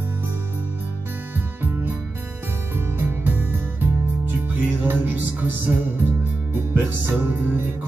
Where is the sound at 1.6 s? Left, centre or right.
Right.